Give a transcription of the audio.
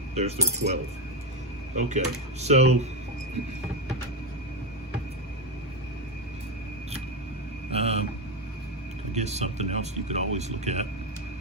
There's their 12. Okay, so I guess something else you could always look at.